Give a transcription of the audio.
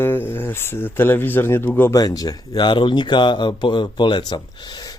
Telewizor niedługo będzie. Ja rolnika polecam.